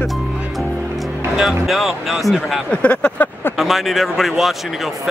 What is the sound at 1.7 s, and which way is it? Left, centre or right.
Speech, centre.